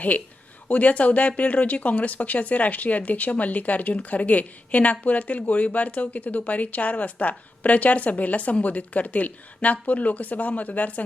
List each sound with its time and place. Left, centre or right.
0.7 s speech: left